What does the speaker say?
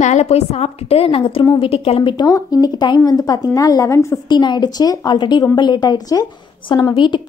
மேலே போய் சாப்பிட்டுட்டு நாங்கள் திரும்பவும் வீட்டுக்கு கிளம்பிட்டோம். இன்றைக்கி டைம் வந்து பார்த்திங்கன்னா 11:15 ஆயிடுச்சு. ஆல்ரெடி ரொம்ப லேட் ஆயிடுச்சு. ஸோ நம்ம வீட்டுக்கு.